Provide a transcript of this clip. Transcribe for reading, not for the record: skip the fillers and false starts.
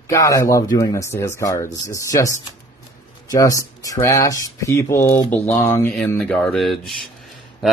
God, I love doing this to his cards. It's just trash. People belong in the garbage.